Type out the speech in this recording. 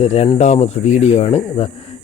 രണ്ടാമത്തെ വീഡിയോ ആണ്. ഇതാ.